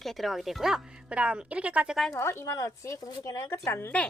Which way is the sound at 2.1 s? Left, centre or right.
Left.